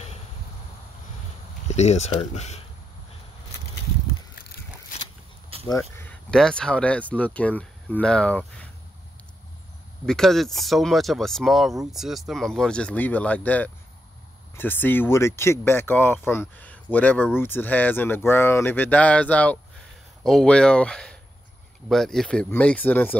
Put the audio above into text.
It is hurting. But that's how that's looking now. Because it's so much of a small root system, I'm going to just leave it like that to see would it kick back off from whatever roots it has in the ground. If it dies out, oh well. But if it makes it and